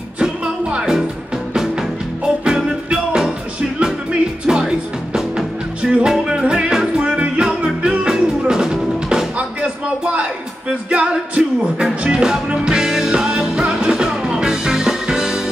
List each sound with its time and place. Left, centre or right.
0.2 s music: centre